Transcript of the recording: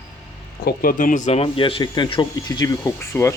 Kokladığımız zaman gerçekten çok itici bir kokusu var.